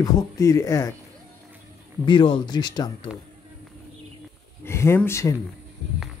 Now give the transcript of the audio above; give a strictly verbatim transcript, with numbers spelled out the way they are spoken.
ভক্তির এক বিরল দৃষ্টান্ত। হেমসেন।